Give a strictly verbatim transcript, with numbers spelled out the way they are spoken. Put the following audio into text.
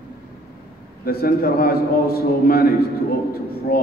The center has also managed to, to